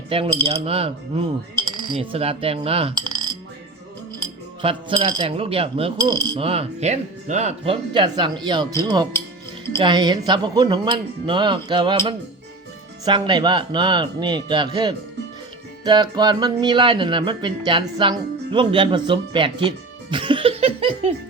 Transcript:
แต่งลูกเดียวเนาะ นี่สดาแต่งเนาะ ฟัดสดาแต่งลูกเดียวเหมือคู่เนาะ เห็นเนาะ ผมจะสั่งเอี่ยวถึงหก ก็ให้เห็นสรรพคุณของมันเนาะ ก็ว่ามันสั่งได้บ่เนาะ นี่ก็คือ แต่ก่อนมันมีลายนั่นน่ะ มันเป็นจานสั่งวงเดือนผสมแปดทิศ